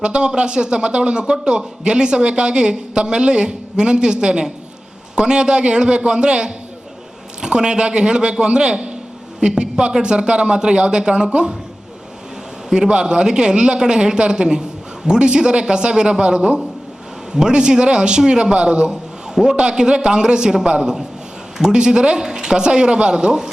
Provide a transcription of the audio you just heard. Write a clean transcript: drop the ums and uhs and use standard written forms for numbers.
ಪ್ರಥಮ ಪ್ರಾಶಸ್ತ್ಯ ಮತಗಳನ್ನು ಕೊಟ್ಟು ಗೆಲ್ಲಿಸಬೇಕಾಗಿ ತಮ್ಮಲ್ಲಿ ವಿನಂತಿಸ್ತೇನೆ. ಕೊನೆಯದಾಗಿ ಹೇಳಬೇಕು ಅಂದರೆ ಈ ಪಿಕ್ ಪಾಕೆಟ್ ಸರ್ಕಾರ ಮಾತ್ರ ಯಾವುದೇ ಕಾರಣಕ್ಕೂ ಇರಬಾರ್ದು. ಅದಕ್ಕೆ ಎಲ್ಲ ಕಡೆ ಹೇಳ್ತಾ ಇರ್ತೀನಿ, ಗುಡಿಸಿದರೆ ಕಸವಿರಬಾರದು, ಬಡಿಸಿದರೆ ಹಸಿವು ಇರಬಾರದು, ಓಟ್ ಹಾಕಿದರೆ ಕಾಂಗ್ರೆಸ್ ಇರಬಾರ್ದು. ಗುಡಿಸಿದರೆ ಕಸ ಇರಬಾರದು.